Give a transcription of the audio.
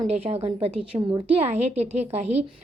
गणपतीची मूर्ती आहे. तेथे काही.